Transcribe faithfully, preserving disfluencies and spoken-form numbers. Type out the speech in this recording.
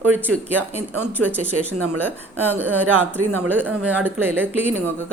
ഒഴിച്ച് വെക്കുക. ഒഴിച്ച് വെച്ച ശേഷം നമ്മൾ രാത്രി നമ്മൾ അടുക്കളയിൽ ക്ലീനിങ്ങൊക്കെ.